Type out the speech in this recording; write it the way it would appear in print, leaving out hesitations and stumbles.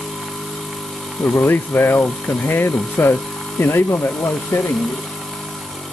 The relief valve can handle. So, you know, even on that low setting,